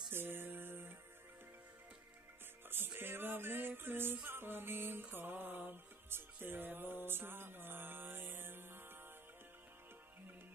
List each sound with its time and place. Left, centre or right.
0.1 s music: right
2.7 s music: right